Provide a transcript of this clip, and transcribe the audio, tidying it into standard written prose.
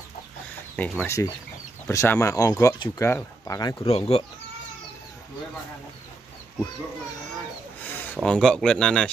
Nih masih bersama onggok juga, pakannya geronggok. Onggok kulit nanas.